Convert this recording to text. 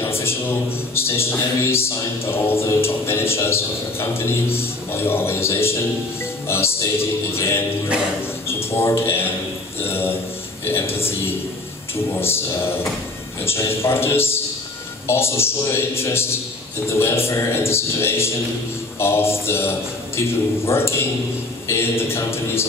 Official stationery signed by all the top managers of your company or your organization, stating again your support and your empathy towards your Chinese partners. Also show your interest in the welfare and the situation of the people working in the companies.